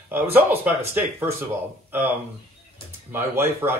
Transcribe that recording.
It was almost by mistake, first of all. My wife,